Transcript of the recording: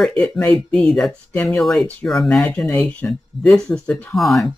It may be that stimulates your imagination, this is the time.